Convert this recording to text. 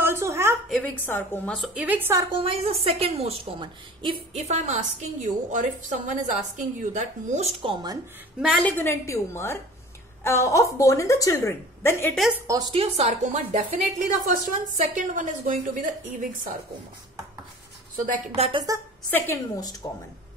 Also have Ewing sarcoma. So Ewing sarcoma is the second most common. If I'm asking you, or if someone is asking you that most common malignant tumor of bone in the children, then it is osteosarcoma, definitely the first one. Second one is going to be the Ewing sarcoma. So that is the second most common.